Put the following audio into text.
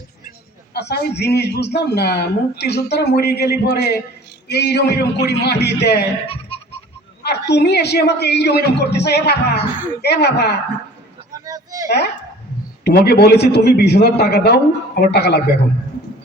আচ্ছা, আমি জিনিস বুঝলাম না, মুক্তিযোদ্ধারা মরে গেলে পরে এইরম এরম করি মাটি দেয়, আর তুমি এসে আমাকে এইরম এরম করতেছ। এ বাবা, এ বাবা, হ্যাঁ। তোমাকে বলেছি তুমি 20,000 টাকা দাও, আমার টাকা লাগবে এখন।